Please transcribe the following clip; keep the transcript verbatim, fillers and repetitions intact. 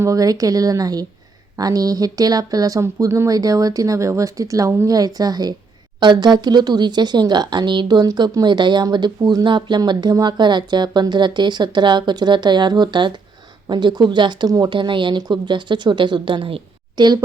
वगैरे केलेलं नाही. आणि हे तेल आपल्याला संपूर्ण मैद्यावरती ना व्यवस्थित लावून घ्यायचं आहे. अर्धा किलो तुरीच्या शेंगा आणि दोन कप मैदा यामध्ये पूर्ण आपल्या मध्यम आकाराच्या पंधरा ते सतरा कचोऱ्या तयार होतात. म्हणजे खूप जास्त मोठ्या नाही आणि खूप जास्त छोट्यासुद्धा नाही. तेल.